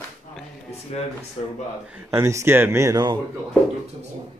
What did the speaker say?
It scared me so bad. And he scared me and all. I thought it got like a duct or something.